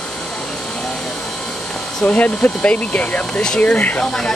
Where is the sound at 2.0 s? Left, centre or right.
Left.